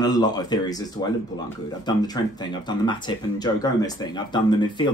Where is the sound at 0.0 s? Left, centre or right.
Centre.